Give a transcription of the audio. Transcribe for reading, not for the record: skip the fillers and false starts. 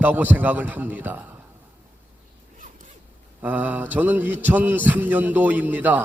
없다고 생각을 합니다. 저는 2003년도입니다.